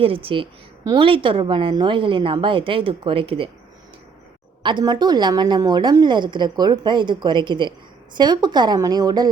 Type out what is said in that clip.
அதிகரித்து மூளை தொடர்பான நோய்களின் அபாயத்தை இது குறைக்குது. அது மட்டும் இல்லாமல் நம்ம உடம்புல இருக்கிற கொழுப்பை இது குறைக்குது. சிவப்பு காராமணி உடல்.